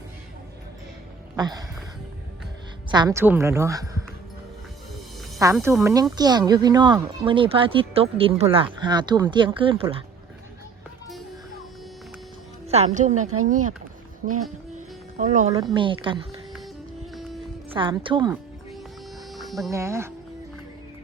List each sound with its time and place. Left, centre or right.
1.4 s a woman's voice: centre
2.9 s a woman's voice: centre
5.5 s a woman's voice: centre; by 10.0 s right
12.6 s a woman's voice: right
13.2 s speech: right
13.5 s speech: right
14.8 s speech: right
17.7 s speech: centre
19.3 s music: centre
19.7 s a woman's voice: centre